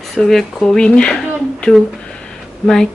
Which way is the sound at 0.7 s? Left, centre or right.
Centre.